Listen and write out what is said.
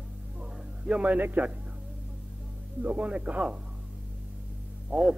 यह मैंने क्या किया? लोगों ने कहा, औफ।